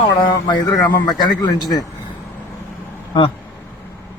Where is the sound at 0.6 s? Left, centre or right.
Left.